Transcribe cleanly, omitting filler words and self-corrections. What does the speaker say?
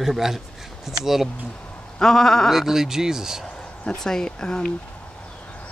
About it. It's a little wiggly Jesus. That's a.